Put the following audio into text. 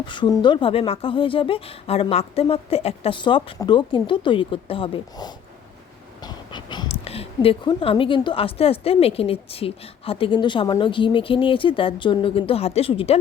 সুন্দরভাবে মাখা হয়ে যাবে। আর মাখতে মাখতে একটা সফট do কিন্তু তৈরি করতে হবে। দেখুন, আমি কিন্তু আস্তে আস্তে মেখে নিচ্ছি। হাতে কিন্তু সামান্য ঘি মেখে নিয়েছি, তার জন্য কিন্তু হাতে সুজিটা।